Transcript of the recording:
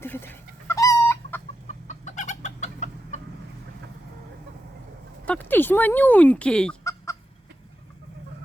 Диви, диви. Так ти ж манюнький.